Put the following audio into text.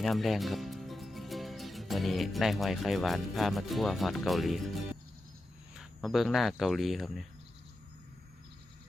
ยามแลงครับ วันนี้นายฮ้อยไข่หวานพามาทัวร์ฮอดเกาหลี มาเบิ่งนาเกาหลีครับเนี่ย